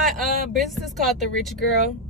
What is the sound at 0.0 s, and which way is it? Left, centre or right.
Speech, centre.